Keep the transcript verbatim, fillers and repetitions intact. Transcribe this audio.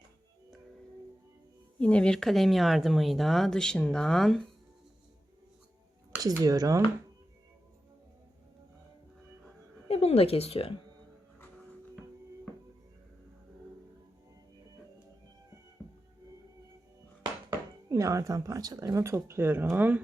Yine bir kalem yardımıyla dışından çiziyorum. Ve bunu da kesiyorum. Yine artan parçalarımı topluyorum.